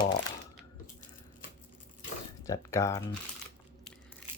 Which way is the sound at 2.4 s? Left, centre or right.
Centre.